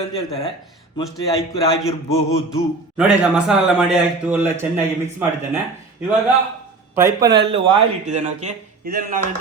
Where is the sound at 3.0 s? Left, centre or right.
Centre.